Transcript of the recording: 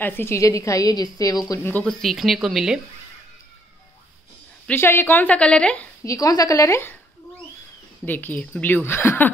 ऐसी चीज़ें दिखाइए जिससे वो उनको कुछ सीखने को मिले। प्रिशा, ये कौन सा कलर है? ये कौन सा कलर है? देखिए, ब्लू।